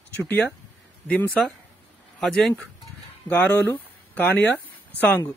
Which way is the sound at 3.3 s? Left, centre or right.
Left.